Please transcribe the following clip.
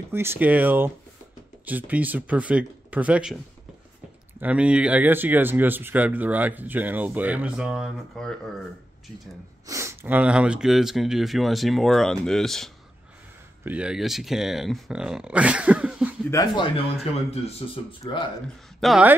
Scale, just piece of perfection. I mean, I guess you guys can go subscribe to the Rocky channel, but Amazon cart or G10. I don't know how much good it's going to do if you want to see more on this. But yeah, I guess you can. I don't That's why no one's coming to subscribe. No, I